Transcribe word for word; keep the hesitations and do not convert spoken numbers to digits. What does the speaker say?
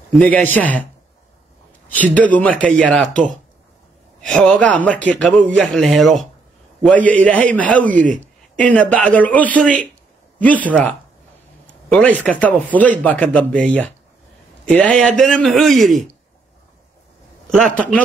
Negaanshaha shiddadu markay yaraato, xoogaa markii qabow yar la helo, waayo Ilaahay maxau yidhi? Inna bacda alcusri yusra. Culays kastaba fudayd baa ka dambeeya. Ilaahay haddana muxuu yidhi? Laa taqna.